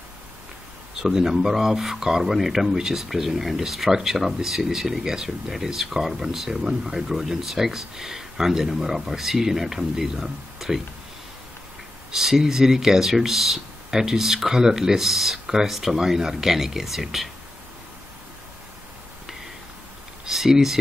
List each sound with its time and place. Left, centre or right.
1.0 s speech: centre
12.1 s speech: centre
20.2 s speech: centre